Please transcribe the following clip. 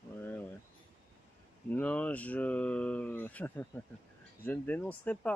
Ouais. Non, je ne dénoncerai pas.